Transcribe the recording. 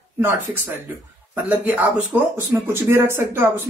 Not fix value, मतलब कि आप उसको उसमें कुछ भी रख सकते हो, आप उसमें।